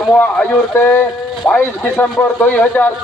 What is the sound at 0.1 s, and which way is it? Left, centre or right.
Speech, left.